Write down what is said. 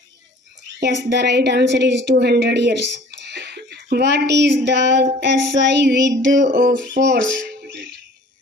Yes, the right answer is 200 years. What is the SI width of force?